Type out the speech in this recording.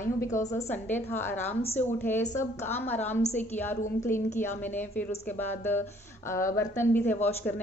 हूँ because Sunday था, आराम से उठे, सब काम आराम से किया, रूम क्लीन किया मैंने, फिर उसके बाद बर्तन भी थे वॉश करने।